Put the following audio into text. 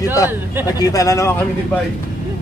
Nakita na naman kami ni Bay.